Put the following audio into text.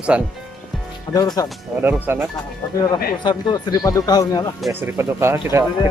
Urusan. Ada urusan. Oh, ada urusan, ah? Nah, tapi urusan tu Seri Paduka punya lah. Ya, Seri Paduka, tidak